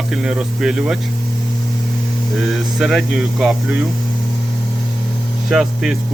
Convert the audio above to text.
Капельний розпилювач з середньою каплею. Зараз тиск.